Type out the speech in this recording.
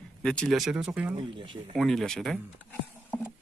Necha yil yashaydi o'zi quyonlar? 10 yil yashaydi. 10 yil yashaydi.